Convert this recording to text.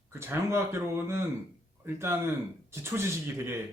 그 자연과학개론은 일단은 기초 지식이 되게